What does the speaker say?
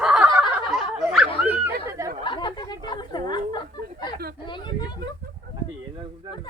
ఏందనుకుంటాను?